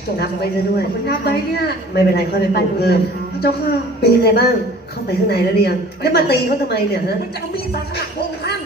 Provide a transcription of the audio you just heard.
นับไว้ซะด้วย นับไว้เนี่ย ไม่เป็นไรค่อยไปปลูกเพิ่ม เจ้าค่ะ เป็นยังไงบ้าง เข้าไปข้างในแล้วหรือยังแล้วมาตีเขาทำไมเนี่ยฮะ มันจะเอามีดมาข้างหลังพระองค์ท่าน